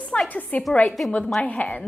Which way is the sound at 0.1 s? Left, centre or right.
Left.